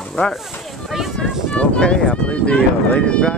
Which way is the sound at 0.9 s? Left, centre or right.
Centre.